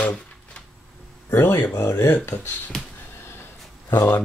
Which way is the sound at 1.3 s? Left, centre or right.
Left.